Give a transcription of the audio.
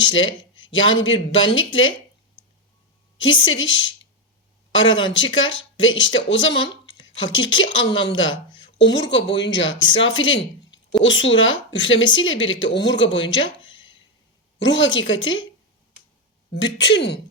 Yani bir benlikle hissediş aradan çıkar ve işte o zaman hakiki anlamda omurga boyunca İsrafil'in o sura üflemesiyle birlikte omurga boyunca ruh hakikati bütün